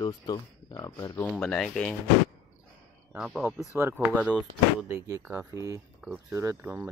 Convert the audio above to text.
दोस्तों यहाँ पर रूम बनाए गए हैं, यहाँ पर ऑफिस वर्क होगा दोस्तों। देखिए काफ़ी खूबसूरत रूम।